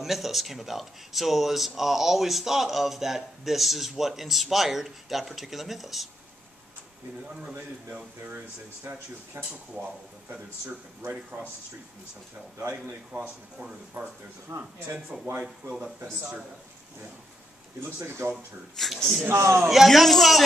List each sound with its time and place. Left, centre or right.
0.0 s speech: centre
8.9 s speech: right
11.3 s speech: right
12.5 s speech: right
13.6 s speech: centre
14.5 s speech: right
15.4 s a man's voice: centre
17.8 s speech: right
18.3 s speech: centre
19.2 s speech: right
19.6 s a man's voice: centre
19.9 s speech: centre